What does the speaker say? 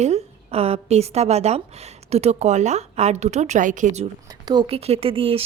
পেস্তা বাদাম, দুটো কলা আর দুটো ড্রাই খেজুর। তো ওকে খেতে দিয়ে।